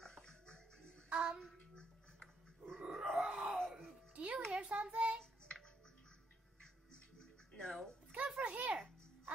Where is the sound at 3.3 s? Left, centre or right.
Right.